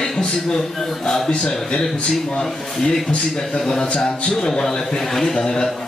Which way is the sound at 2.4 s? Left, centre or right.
Centre.